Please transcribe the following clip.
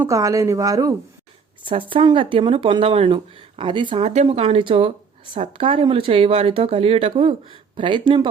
కాలేని వారు సత్సాంగత్యమును పొందవలెను. అది సాధ్యము కానిచో సత్కార్యములు చేయువారితో కలియుటకు ప్రయత్నింప.